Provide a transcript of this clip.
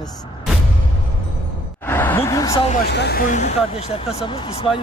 Bugün Salbaş'ta Koyuncu Kardeşler Kasabı İsmail